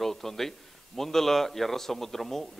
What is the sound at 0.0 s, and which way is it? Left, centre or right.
A man's voice, centre.